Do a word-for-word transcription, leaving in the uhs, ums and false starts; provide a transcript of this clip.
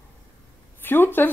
Future.